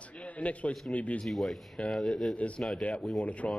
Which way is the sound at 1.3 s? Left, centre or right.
Centre.